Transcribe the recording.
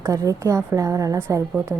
కర్రీకి ఆ ఫ్లేవర్ అలా సరిపోతుంది.